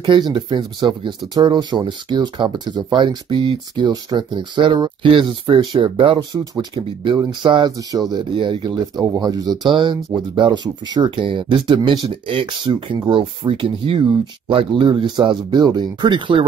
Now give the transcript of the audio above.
Occasion defends himself against the turtle, showing his skills, competence, and fighting speed, skills, strength, and etc. He has his fair share of battle suits, which can be building size to show that, yeah, he can lift over hundreds of tons. Well, this battle suit for sure can. This Dimension X suit can grow freaking huge, like literally the size of building. Pretty clear.